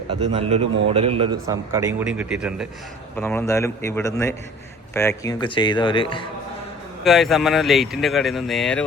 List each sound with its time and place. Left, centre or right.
0.1 s a man's voice: centre
7.0 s speech: centre